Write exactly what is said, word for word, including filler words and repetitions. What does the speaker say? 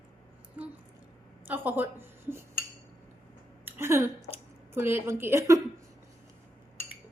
เอาขอโทษ ทุเรศเมื่อกี้